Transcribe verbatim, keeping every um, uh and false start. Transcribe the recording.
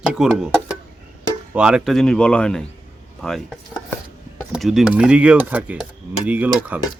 কি করব? ও আরেকটা জিনিস বলা হয় নাই ভাই, যদি মিরিগেল থাকে মিরিগেলও খাবে।